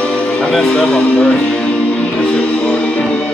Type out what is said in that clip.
I messed up on the verse, man. That shit was hard.